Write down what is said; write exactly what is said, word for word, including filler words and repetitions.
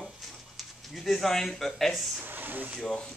You design a S with your